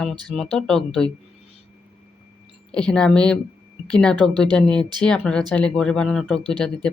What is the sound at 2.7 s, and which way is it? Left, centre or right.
Speech, centre.